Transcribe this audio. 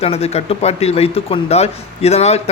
தனது கட்டுப்பாட்டில் வைத்துக் கொண்டால் இதனால்.